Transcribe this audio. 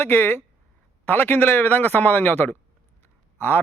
తలకిందులయ్యే విధంగా సమాధానం చెబుతాడు. ఆ.